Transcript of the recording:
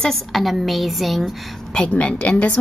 This is an amazing pigment, and this